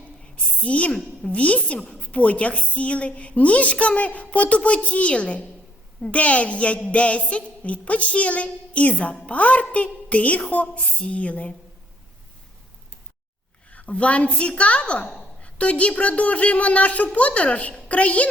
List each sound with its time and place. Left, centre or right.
0.6 s a woman's voice: left
13.7 s a woman's voice: left